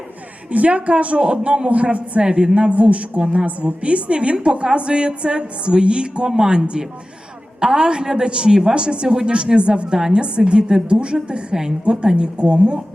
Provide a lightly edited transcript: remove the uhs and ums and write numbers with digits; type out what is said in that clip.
Я кажу одному гравцеві на вушко назву пісні, він показує це своїй команді. А глядачі, ваше сьогоднішнє завдання — сидіти дуже тихенько та нікому.